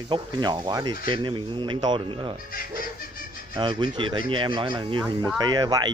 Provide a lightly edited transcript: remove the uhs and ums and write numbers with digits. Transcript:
Gốc nó nhỏ quá thì trên thì mình không đánh to được nữa rồi. Quý anh chị thấy như em nói là như hình một cái vại.